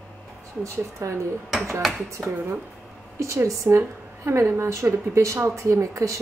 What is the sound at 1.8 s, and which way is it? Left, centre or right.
Speech, centre.